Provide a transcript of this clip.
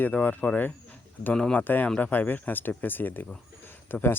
দিয়ে দেওয়ার পরে দোনো মাথায় আমরা পাইপের ফ্যাঁচটি পেঁচিয়ে দেব। তো ফ্যাঁচ।